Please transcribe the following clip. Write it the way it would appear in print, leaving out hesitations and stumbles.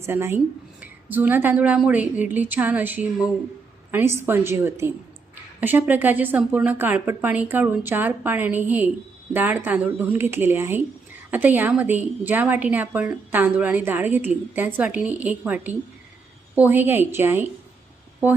नाही. जुना तांदूळामुळे इडली छान अशी मऊ आणि स्पंजी होते. अशा प्रकारचे संपूर्ण काळपट पाणी काढून 4 पाण्याने हे डाळ तांदूळ धुवून घेतलेले आहे. आता यामध्ये ज्या वाटीने आपण तांदूळ आणि डाळ घेतली त्याच वाटीने 1 वाटी पोहे घ्यायचे आहे. पोहे.